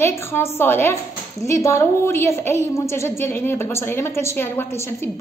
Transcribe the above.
L'écran solaire اللي ضرورية في اي منتجات ديال العناية بالبشره، الا ما كانش فيها الواقي الشمسي.